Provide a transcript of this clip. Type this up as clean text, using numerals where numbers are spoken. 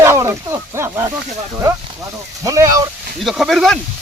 આવડે. વાઢો કે વાઢો વાઢો. મને આવડે, ઈ તો ખબર છે ને.